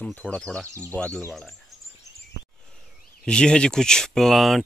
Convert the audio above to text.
थोड़ा थोड़ा बादल वाला है। ये है जी कुछ प्लांट।